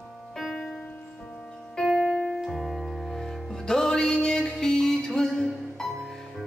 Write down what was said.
W dolinie kwitły.